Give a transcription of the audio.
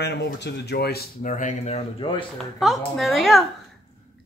Ran them over to the joist, and they're hanging there on the joist. There it comes on and Oh, there they off. go.